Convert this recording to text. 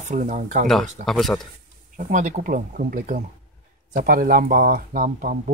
Frâna în cazul ăsta. Apăsat. Și acum decuplăm când plecăm. Se apare lampa în.